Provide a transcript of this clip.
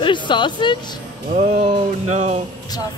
There's sausage? Oh no.